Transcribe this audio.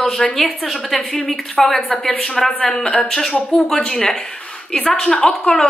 Że nie chcę, żeby ten filmik trwał jak za pierwszym razem przeszło pół godziny. I zacznę od koloru.